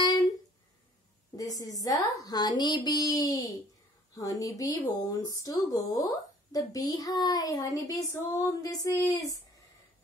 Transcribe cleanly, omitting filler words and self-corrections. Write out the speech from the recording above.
This is the honeybee. Honeybee wants to go the beehive. Honeybee's home this is.